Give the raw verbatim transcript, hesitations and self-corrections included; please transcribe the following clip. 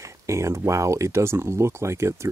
And while it doesn't look like it through